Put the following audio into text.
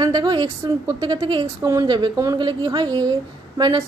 দেখো, এক্স প্রত্যেকের থেকে এক্স কমন যাবে। কমন গেলে কি হয়? এ মাইনাস।